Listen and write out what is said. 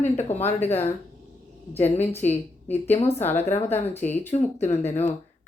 ఇంట కుమారుడిగా జన్మించి నిత్యము సాలగ్రామ దానం చేయిచూ ముక్తి నొందెను.